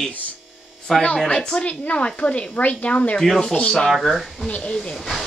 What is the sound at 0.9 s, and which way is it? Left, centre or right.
Speech, centre.